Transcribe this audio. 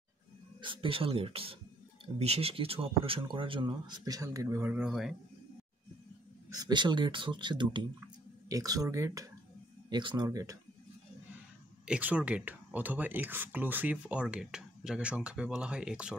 Special Gates, বিশেষ কিছু operation করার জন্য স্পেশাল গেট ব্যবহার করা হয়। স্পেশাল গেটস হচ্ছে দুটি, XOR gate, XNOR gate. XOR gate অথবা exclusive or gate, যাকে সংক্ষেপে বলা হয় এক্সঅর।